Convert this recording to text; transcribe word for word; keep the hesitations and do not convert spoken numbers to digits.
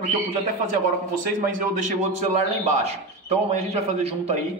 Porque eu podia até fazer agora com vocês, mas eu deixei o outro celular lá embaixo. Então amanhã a gente vai fazer junto aí.